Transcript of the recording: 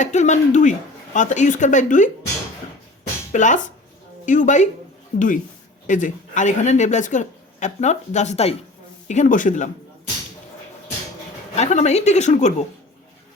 Actual মান 2, অর্থাৎ you square by 2 plus you by 2, এই যে। আর এখানে nabla square F not যা আছে তাই এখানে বসিয়ে দিলাম। এখন আমরা ইন্টিগ্রেশন করব।